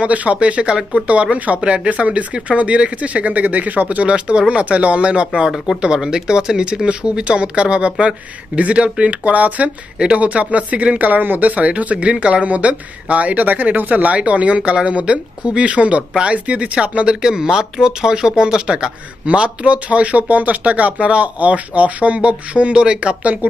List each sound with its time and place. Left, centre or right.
0.0 s speech: right
17.2 s speech: centre